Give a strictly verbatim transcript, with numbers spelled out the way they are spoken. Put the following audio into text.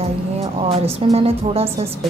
और इसमें मैंने थोड़ा सा।